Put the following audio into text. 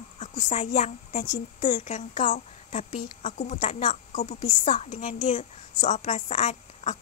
Aku sayang dan cintakan kau. Tapi aku pun tak nak kau berpisah dengan dia. Soal perasaan, aku